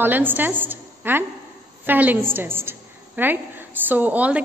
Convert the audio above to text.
Tollens test and Fehling's test, right? So all the